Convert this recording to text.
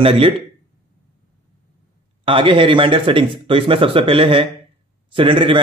Delete. आगे है reminder settings, तो इसमें सबसे पहले है सेडेंटरी।